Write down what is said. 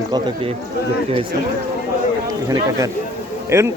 কত কি বিক্রি হয়েছে এখানে কাকার। এখন।